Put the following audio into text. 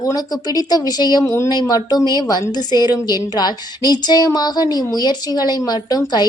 உனக்கு பிடித்த விஷயம் உன்னை மட்டுமே வந்து சேரும் என்றால் நிச்சயமாக நீ முயற்சிகளை மட்டும்.